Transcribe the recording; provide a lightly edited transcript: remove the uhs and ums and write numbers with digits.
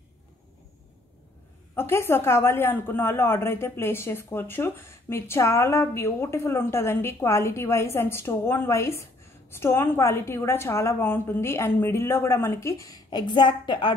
Okay, so కావాలి అనుకున్న వాళ్ళు ఆర్డర్ అయితే ప్లేస్ చేసుకోవచ్చు. మీకు చాలా బ్యూటిఫుల్ ఉంటుందండి quality wise and stone wise. Stone quality కూడా చాలా బాగుంటుంది. అండ్ మిడిల్లో కూడా మనకి ఎగ్జాక్ట్ ఆ